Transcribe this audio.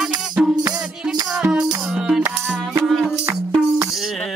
यो दिलको कुनामा।